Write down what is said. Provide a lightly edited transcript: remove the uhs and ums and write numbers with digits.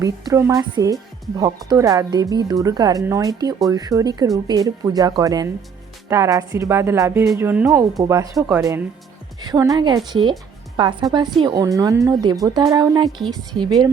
পবিত্র মাসে ভক্তরা দেবী দুর্গার ৯টি ঐশ্বরিক রূপের পূজা করেন, তার আশীর্বাদ লাভের জন্য উপবাসও করেন। শোনা গেছে পাশাপাশি অন্যান্য দেবতারাও নাকি শিবের।